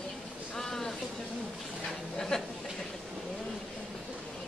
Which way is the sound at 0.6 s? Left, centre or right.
Centre.